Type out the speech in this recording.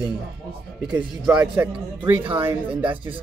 Because you dry check 3 times and that's just